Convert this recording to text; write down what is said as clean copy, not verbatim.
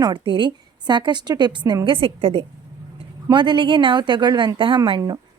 ನೋಡ್ತೀರಿ, ಸಾಕಷ್ಟು ಟಿಪ್ಸ್ ನಿಮಗೆ ಸಿಗ್ತದೆ. ಮೊದಲಿಗೆ ನಾವು ತಗೊಳ್ಳುವಂತಹ ಮಣ್ಣು.